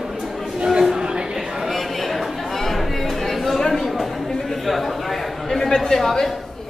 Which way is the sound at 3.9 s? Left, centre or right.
Centre.